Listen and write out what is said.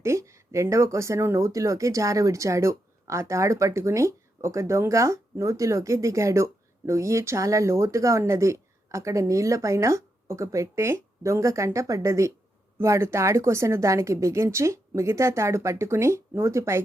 రెండవ కొసను నూతిలోకి జారవిడిచాడు. ఆ తాడు పట్టుకుని ఒక దొంగ నూతిలోకి దిగాడు. నుయ్యి చాలా లోతుగా ఉన్నది. అక్కడ నీళ్లపైన ఒక పెట్టె దొంగ కంట పడ్డది. వాడు తాడు కొసను దానికి బిగించి మిగతా తాడు పట్టుకుని నూతి పైకి.